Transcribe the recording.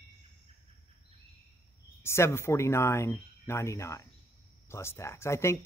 $749.99 plus tax. I think